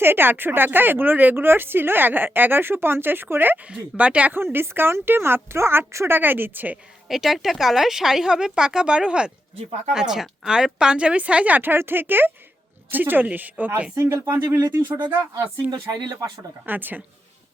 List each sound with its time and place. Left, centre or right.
0.0 s speech: right
3.7 s speech: right
4.5 s speech: right
6.1 s speech: right
7.1 s speech: centre; by 13.8 s right
14.0 s speech: right
14.8 s speech: right
15.9 s speech: right
16.6 s speech: right